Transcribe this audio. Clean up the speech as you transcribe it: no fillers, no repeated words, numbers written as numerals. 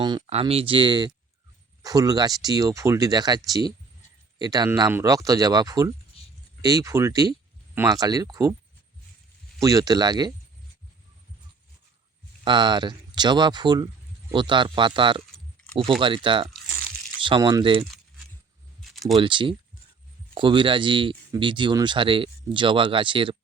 আমি যে ফুল গাছটি ও ফুলটি দেখাচ্ছি, এটার নাম রক্ত জবা ফুল। এই ফুলটি মা কালীর খুব পুজোতে লাগে। আর জবা ফুল ও তার পাতার উপকারিতা সম্বন্ধে বলছি। কবিরাজি বিধি অনুসারে জবা গাছের।